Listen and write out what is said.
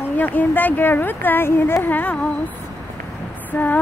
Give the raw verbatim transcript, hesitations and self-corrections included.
Yung Inday Garuta in the house. So,